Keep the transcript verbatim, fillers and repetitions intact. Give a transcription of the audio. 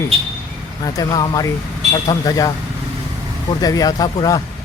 અને તેમાં અમારી પ્રથમ ધજા કુળદેવી આશાપુરા.